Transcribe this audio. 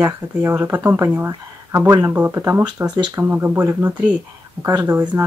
Это я уже потом поняла. А больно было потому, что слишком много боли внутри у каждого из нас.